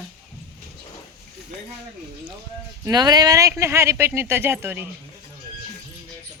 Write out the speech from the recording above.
નવરાઈવા રાખ ને હારી પેટની તો જાતો રહી.